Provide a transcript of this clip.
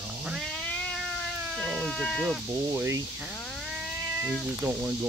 Oh, he's a good boy. He just don't want to go.